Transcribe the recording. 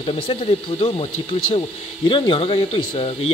그다음에 center diff도 뭐 diff를 채우고 이런 여러 가지가 또 있어요. 이